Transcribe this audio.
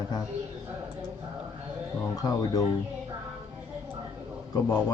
นะครับ ลองเข้าไปดู ก็บอกว่า